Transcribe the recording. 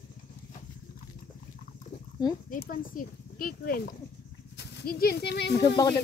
Hmm? May pansit. Cake rin. Jinjin, say may Masug pa ko.